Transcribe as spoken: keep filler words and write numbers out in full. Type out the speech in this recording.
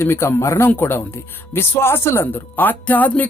మరణం కూడా ఉంది. విశ్వాసులందరూ ఆధ్యాత్మిక.